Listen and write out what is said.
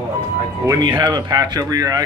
When you have a patch over your eye,